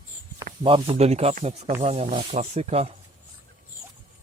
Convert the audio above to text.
Bardzo delikatne wskazania na klasyka.